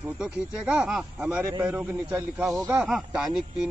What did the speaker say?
Photo खींचेगा, हाँ। हमारे पैरों के नीचे लिखा होगा, हाँ। टॉनिक।